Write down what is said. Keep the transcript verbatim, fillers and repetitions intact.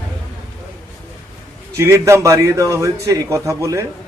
চিনির দাম বাড়িয়ে দেওয়া হয়েছে এই কথা বলে।